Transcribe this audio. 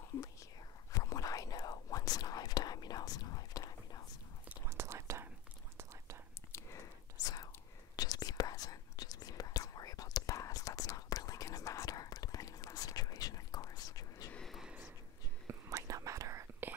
Only here, from what I know, once in a lifetime, you know, once in a lifetime, you know, once a lifetime, once a lifetime. So, just be present. Just be present. Don't worry about the past. That's not really gonna matter, depending on the situation, of course. Might not matter.